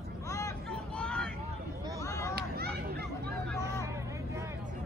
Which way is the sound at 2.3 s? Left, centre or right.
Right.